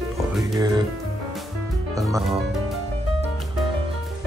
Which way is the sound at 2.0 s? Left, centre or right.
Centre.